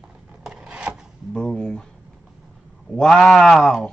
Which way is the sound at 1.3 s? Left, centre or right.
Centre.